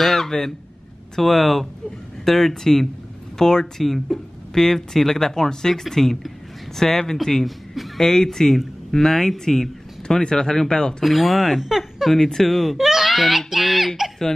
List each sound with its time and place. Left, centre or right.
0.0 s a sound: centre
1.1 s speech: centre
3.8 s speech: centre
7.4 s speech: centre
8.0 s speech: centre
11.1 s speech: centre
12.1 s speech: centre
12.4 s speech: centre
12.7 s wail: centre
13.5 s speech: centre